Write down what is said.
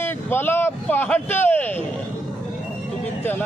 भला पहाटे तुम्ही त्यांना.